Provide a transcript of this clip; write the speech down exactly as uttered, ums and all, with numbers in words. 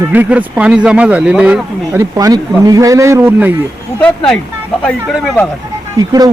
सगळीकडेच पाणी जमा झालेलं आहे आणि पाणी निघायलाही रोड नाहीये. कुठंच नाही. बघा, इकडे बी बघा. इकडं.